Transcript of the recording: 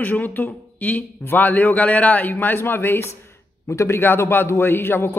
Junto e valeu, galera. E mais uma vez, muito obrigado ao Badu aí. Já vou